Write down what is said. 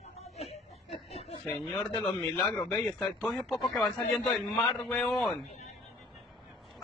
Señor de los milagros, ve, y está todo ese poco que van saliendo del mar, weón.